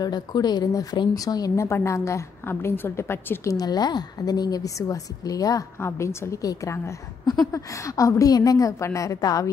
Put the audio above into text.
கூட இருந்த ஃப்ரெண்ட்ஸும் என்ன பண்ணாங்க அப்படின்னு சொல்லிட்டு படிச்சிருக்கீங்கல்ல, அதை நீங்கள் விசுவாசிக்கலையா அப்படின்னு சொல்லி கேட்குறாங்க. அப்படி என்னங்க பண்ணார்?